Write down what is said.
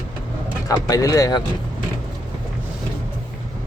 ขับไปเรื่อยๆครับ